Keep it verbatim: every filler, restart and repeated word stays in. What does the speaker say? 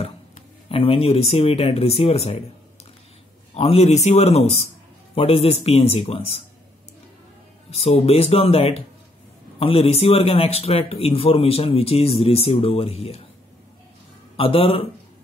And when you receive it at receiver side, only receiver knows what is this P N sequence. So based on that, only receiver can extract information which is received over here. Other